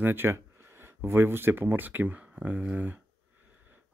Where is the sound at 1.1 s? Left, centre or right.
Right.